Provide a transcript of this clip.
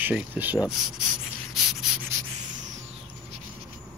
Shake this up.